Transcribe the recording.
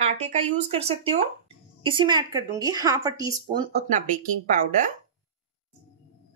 आटे का यूज कर सकते हो। इसी में ऐड कर दूंगी ½ टीस्पून उतना बेकिंग पाउडर।